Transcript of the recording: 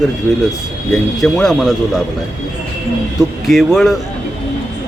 Jewellers यांच्यामुळे आम्हाला जो लाभला आहे तो केवळ.